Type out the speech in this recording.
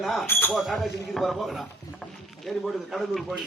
போ, டாடா சிரிக்குது போற, போங்கடா. ஏறி போட்டு கடலூர் போயிட்டு.